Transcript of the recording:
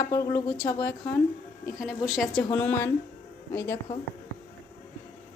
কাপড়গুলো গুছাবো এখন। এখানে বসে আছে হনুমান, ওই দেখো।